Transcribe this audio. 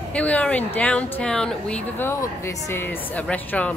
Here we are in downtown Weaverville. This is a restaurant